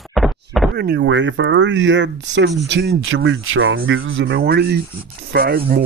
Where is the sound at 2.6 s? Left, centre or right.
Right.